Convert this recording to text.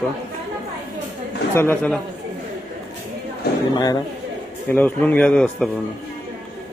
चला चला, ही मायरा, याला उचलून घ्यायचं असतं पूर्ण.